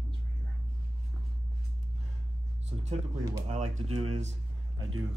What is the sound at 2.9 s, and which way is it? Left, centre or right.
Speech, centre.